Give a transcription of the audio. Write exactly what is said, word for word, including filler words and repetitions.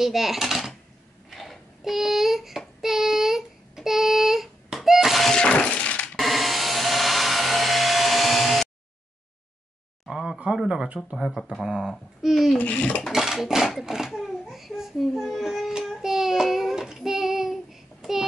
で。てててて。ああ、カルラがちょっと早かったかな。うん。ててて。